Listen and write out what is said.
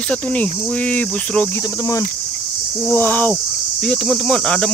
Satu nih, wih, bus Rogi teman-teman. Wow, lihat teman-teman, ada